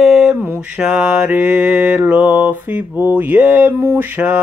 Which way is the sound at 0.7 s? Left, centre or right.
Centre.